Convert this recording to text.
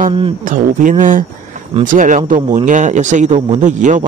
圖片呢，唔止係兩道門嘅，有四道門都移咗。